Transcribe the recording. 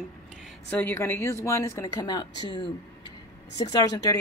So you're going to use one. It's going to come out to $6.38.